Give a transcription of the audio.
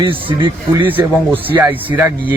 Civic police এবং OC আইসিরা গিয়ে।